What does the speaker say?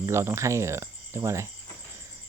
เราต้องให้เรียกว่าอะไร